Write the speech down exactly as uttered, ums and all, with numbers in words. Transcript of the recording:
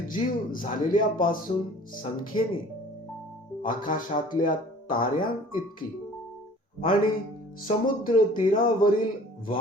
निर्जीव झालेल्यापासून संख्येने आकाशातल्या ताऱ्यांइतकी आणि समुद्र तीरावरील.